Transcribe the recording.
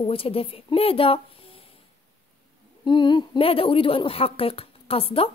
قوة دفع. ماذا أريد أن أحقق؟ قصد.